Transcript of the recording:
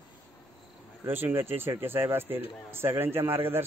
लोशिंगाचे शेळके साहेब असतील, सगळ्यांच्या मार्गदर्शन.